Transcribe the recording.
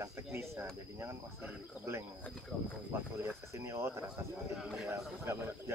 Yang teknis, nah jadinya kan masih blank. Waktu lihat ke sini, oh ternyata seperti ini ya. Nggak.